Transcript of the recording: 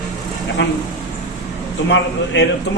এখন তোমার।